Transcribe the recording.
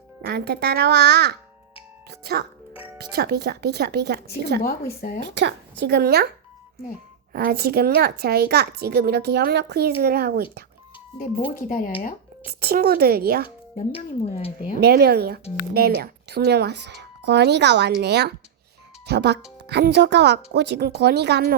나한테 따라와. 비켜, 비켜, 비켜, 비켜, 비켜, 비켜, 지금 뭐 하고 있어요? 비켜. 지금요? 네. 아, 지금요? 저희가 지금 이렇게 협력 퀴즈를 하고 있다고요. 근데 뭘 기다려요? 친구들이요. 몇 명이 모여야 돼요? 4명이요. 4명. 2명 왔어요. 권이가 왔네요. 저 한서가 왔고 지금 권이가 한 명.